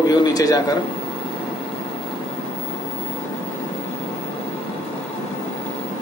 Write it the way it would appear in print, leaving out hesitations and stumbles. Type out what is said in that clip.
View नीचे जाकर।